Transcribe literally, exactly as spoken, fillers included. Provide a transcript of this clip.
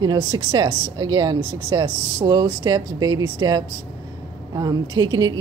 You know, success, again, success, slow steps, baby steps, um, taking it